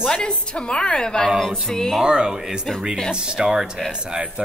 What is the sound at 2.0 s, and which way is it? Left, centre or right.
Speech, centre.